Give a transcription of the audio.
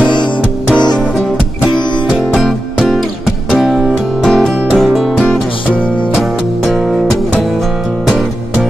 (no speech)